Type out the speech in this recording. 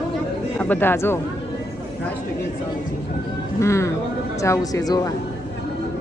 આ બધા જો. જાવું છે જોવા.